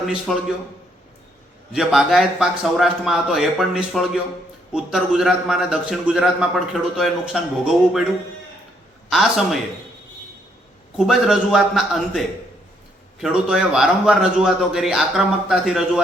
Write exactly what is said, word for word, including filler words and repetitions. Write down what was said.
નિષ્ફળ ગયો. જે બાગાયત પાક સૌરાષ્ટ્રમાં હતો એ પણ નિષ્ફળ ગયો. ઉત્તર ગુજરાતમાં અને દક્ષિણ ગુજરાતમાં પણ ખેડૂતોએ નુકસાન ભોગવવું પડ્યું. આ સમયે ખૂબ જ રજૂઆતના અંતે ખેડૂતોએ વારંવાર રજૂઆતો કરી, આક્રમકતાથી રજૂઆત.